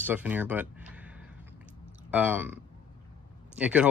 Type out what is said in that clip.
Stuff in here, but it could hold.